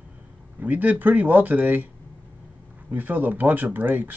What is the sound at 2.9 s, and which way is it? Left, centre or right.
Speech, right.